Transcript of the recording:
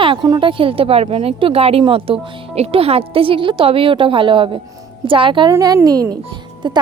এখন ওটা খেলতে পারবে না, একটু গাড়ি মতো, একটু হাঁটতে শিখলে তবেই ওটা ভালো হবে, যার কারণে আর নিইনি। তো।